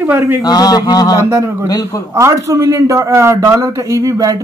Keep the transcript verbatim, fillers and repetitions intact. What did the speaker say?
बार भी एक वीडियो देखी थी हाँ, हाँ, हाँ, लंदन में कुछ। बिल्कुल। आठ सौ मिलियन डॉलर का E V battery.